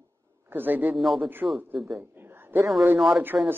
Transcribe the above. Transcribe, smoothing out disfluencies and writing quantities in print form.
Because they didn't know the truth, did they? They didn't really know how to train a